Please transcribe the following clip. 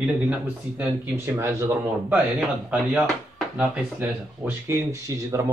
الا قلنا أس 2 كيمشي مع الجذر مربع، يعني غتبقى ليا ناقص 3. واش كاين شي جذر؟